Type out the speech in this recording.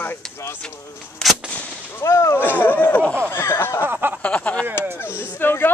It's awesome. Whoa! It's still going.